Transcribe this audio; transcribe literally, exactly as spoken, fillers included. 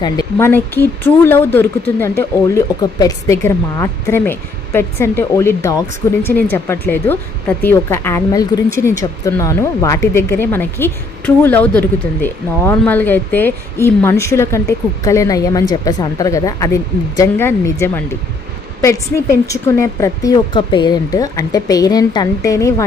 అండి. మనకి true love దొరుకుతుంది అంటే ఓన్లీ ఒక పెట్స్ దగ్గర మాత్రమే. పెట్స్ అంటే ఓన్లీ డాగ్స్ గురించి నేను చెప్పట్లేదు, ప్రతి ఒక్క యానిమల్ గురించి నేను చెప్తున్నాను. వాటి దగ్గరే మనకి ట్రూ లవ్ దొరుకుతుంది. నార్మల్గా అయితే ఈ మనుషుల కంటే కుక్కలే నయ్యమని చెప్పేసి అంటారు కదా, అది నిజంగా నిజమండి. పెట్స్ని పెంచుకునే ప్రతి ఒక్క పేరెంట్ అంటే పేరెంట్ అంటేనే.